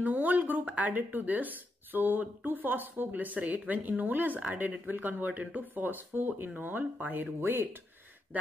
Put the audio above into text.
Enol group added to this, so 2-phosphoglycerate, when enol is added, it will convert into phosphoenol pyruvate.